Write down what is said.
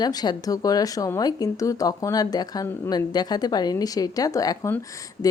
সেদ্ধ করার সময়, কিন্তু তখন আর দেখাতে পারিনি সেটা। তো এখন।